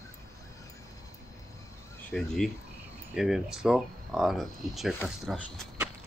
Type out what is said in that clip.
Siedzi. Nie wiem co, ale ucieka strasznie.